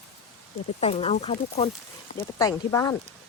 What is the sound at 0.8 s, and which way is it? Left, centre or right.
Speech, centre.